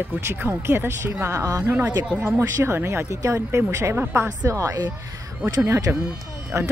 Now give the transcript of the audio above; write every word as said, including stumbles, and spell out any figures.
Cũng chỉ không kia ta xí mà nó nói chỉ cũng không mua xí hở nó nhỏ chỉ cho bên một sải ba ba sữa ở tôi cho nên họ chẳng.